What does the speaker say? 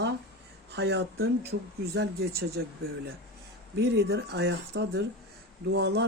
Hayatın çok güzel geçecek böyle. Biridir ayaktadır. Dualar.